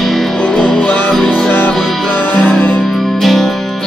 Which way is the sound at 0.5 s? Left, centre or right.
Left.